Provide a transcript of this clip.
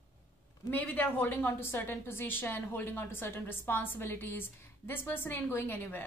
Maybe they're holding on to certain position, holding on to certain responsibilities. This person ain't going anywhere.